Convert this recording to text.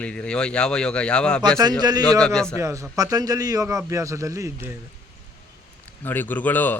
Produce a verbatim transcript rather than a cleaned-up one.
ಇದ್ದೀರಾ? ಯೋ- ಯಾವ ಯೋಗ, ಯಾವ ಅಭ್ಯಾಸ? ಪತಂಜಲಿ ಯೋಗಾಭ್ಯಾಸ. ಯೋಗಾಭ್ಯಾಸ, ಪತಂಜಲಿ ಯೋಗಾಭ್ಯಾಸದಲ್ಲಿ ಇದ್ದೇವೆ. ನೋಡಿ ಗುರುಗಳು.